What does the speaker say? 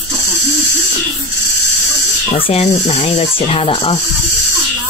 我先拿一个其他的啊。